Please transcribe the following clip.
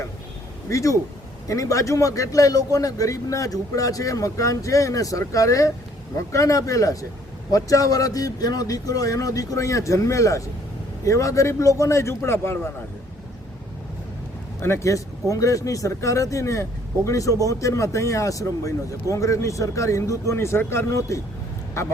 બીજું, એની બાજુમાં કેટલાય લોકોને ગરીબના ઝૂંપડા છે, મકાન છે, એને સરકારે મકાન આપેલા છે. 50 વર્ષથી એનો દીકરો અહીંયા જન્મેલા છે, એવા ગરીબ લોકોને ઝૂંપડા પાડવાના છે. અને કોંગ્રેસની સરકાર હતી ને 1972માં, ત્યાં આશ્રમ બન્યો છે. કોંગ્રેસની સરકાર હિન્દુત્વની સરકાર નહોતી. આ.